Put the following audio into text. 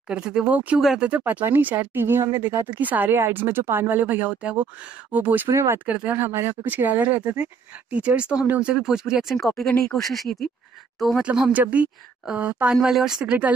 करते थे। वो क्यों करते थे पता नहीं, शायद टीवी में हमने देखा था कि सारे एड्स में जो पान वाले भैया होते हैं वो भोजपुरी में बात करते हैं, और हमारे यहाँ पे कुछ किराएदार रहते थे टीचर्स, तो हमने उनसे भी भोजपुरी एक्सेंट कॉपी करने की कोशिश की थी। तो मतलब हम जब भी पान वाले और सिगरेट वाले।